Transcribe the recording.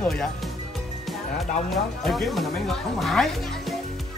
Người vậy? Dạ, đông lắm. Ekip mình là mấy người? Không phải.